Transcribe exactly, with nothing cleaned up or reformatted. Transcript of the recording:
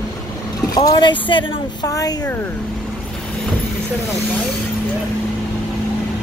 Oh, they set it on fire. They set it on fire? Yeah.